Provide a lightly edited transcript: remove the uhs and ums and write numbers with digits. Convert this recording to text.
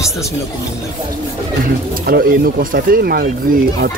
Rezistans yo nan komin nan. Alò, e nou konstate malgre.